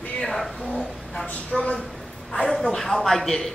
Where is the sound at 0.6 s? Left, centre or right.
Left.